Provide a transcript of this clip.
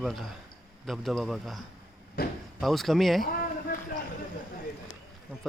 बघा धबधबा बघा, पाऊस कमी आहे.